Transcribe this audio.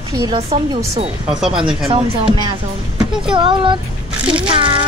พีรสส้มยูสุ เอาส้มอันหนึ่งใคร ส้มส้มแม่เอาส้ม พี่จูเอารถสีฟ้า